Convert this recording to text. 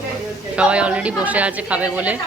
সবাই অলরেডি বসে আছে খাবে বলে।